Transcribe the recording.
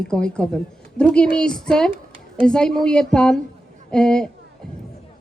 Mikołajkowym. Drugie miejsce zajmuje pan.